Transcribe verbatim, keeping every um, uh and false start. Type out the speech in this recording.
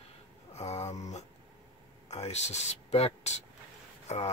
Um, I suspect uh,